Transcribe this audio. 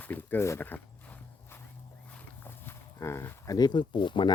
ปริงเกอร์นะครับ อันนี้เพิ่งปลูกมา